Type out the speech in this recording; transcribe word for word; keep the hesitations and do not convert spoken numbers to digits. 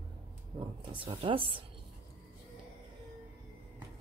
So, das war das.